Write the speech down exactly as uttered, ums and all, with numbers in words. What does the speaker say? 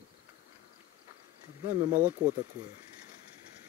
Под нами молоко такое.